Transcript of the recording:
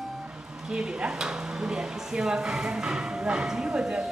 के बेरा बुढ़िया की सेवा कर जा, राजी हो जा।